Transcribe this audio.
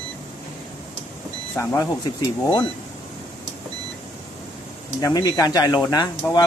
364 โวลต์ ยังไม่มีการจ่ายโหลดนะ เพราะว่า